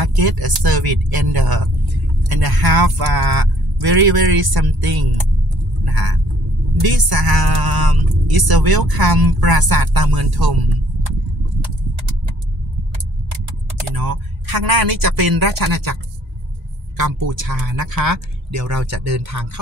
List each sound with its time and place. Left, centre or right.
0.0 s a woman's voice: right
5.9 s vehicle: right
6.8 s a woman's voice: right
13.9 s a woman's voice: right
17.0 s a woman's voice: right